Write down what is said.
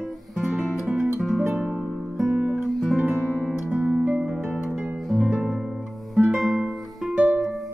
(no speech)